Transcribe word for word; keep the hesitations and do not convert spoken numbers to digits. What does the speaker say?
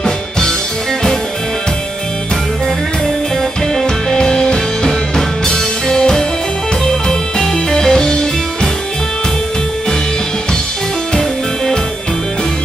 (no speech)